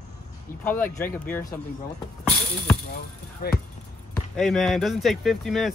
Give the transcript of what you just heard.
You probably like drank a beer or something, bro. What is this, bro? What the frick? Hey man, it doesn't take 50 minutes.